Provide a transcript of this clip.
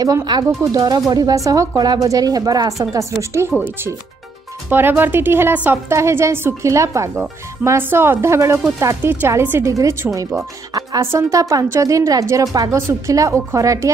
ଏବଂ ଆଗକୁ ଦର ବଢ଼ିବା ସହ କଳାବଜାରୀ ହେବାର ଆଶଙ୍କା ସୃଷ୍ଟି ହୋଇଛି। ପରବର୍ତ୍ତୀଟି ହେଲା ସପ୍ତାହେ ଯାଏଁ ଶୁଖିଲା ପାଗ। ମାସ ଅଧା ବେଳକୁ ତାତି 40 ଡିଗ୍ରୀ ଛୁଇଁବ। ଆସନ୍ତା 5 ଦିନ ରାଜ୍ୟର ପାଗ ଶୁଖିଲା ଓ ଖରାଟିଆ।